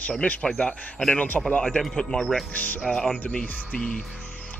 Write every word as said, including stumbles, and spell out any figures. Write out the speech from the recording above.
So I misplayed that, and then on top of that, I then put my Rex uh, underneath the